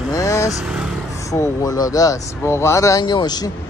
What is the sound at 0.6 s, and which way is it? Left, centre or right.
Speech, centre.